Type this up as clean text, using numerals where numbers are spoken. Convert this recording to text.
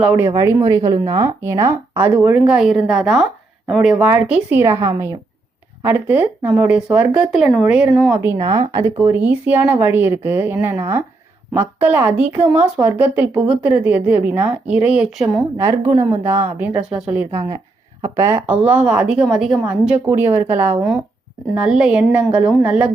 அல்லாஹ்வுடைய வழிமுறைகளும் தான். ஏன்னா அது ஒழுங்காக இருந்தால் தான் நம்மளுடைய வாழ்க்கை சீராக அமையும். அடுத்து நம்மளுடைய சொர்க்கத்தில் நுழையணும் அப்படின்னா அதுக்கு ஒரு ஈஸியான வழி இருக்குது. என்னென்னா, மக்களை அதிகமாக ஸ்வர்க்கத்தில் புகுத்துறது எது அப்படின்னா இறையச்சமும் நற்குணமும் தான் அப்படின்னு ரசூலா சொல்லியிருக்காங்க. அப்போ அல்லாஹ்வை அதிகம் அதிகம் அஞ்சக்கூடியவர்களாகவும் நல்ல எண்ணங்களும் நல்ல